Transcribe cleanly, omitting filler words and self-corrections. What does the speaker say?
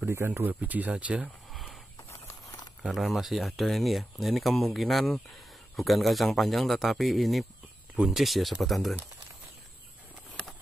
Berikan 2 biji saja karena masih ada ini ya. Nah, ini kemungkinan bukan kacang panjang tetapi ini buncis ya Sobat Anggrek.